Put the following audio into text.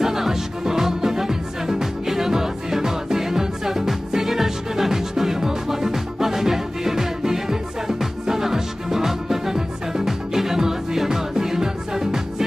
Sana aşkımı anlatabilsem, yine maziye maziye dönsem, senin aşkına hiç doyum olmaz. Bana gel diye gel diyebilsem, sana aşkımı anlatabilsem, yine maziye maziye dönsem.